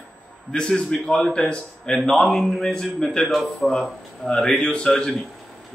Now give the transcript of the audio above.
This is, we call it as a non-invasive method of radiosurgery.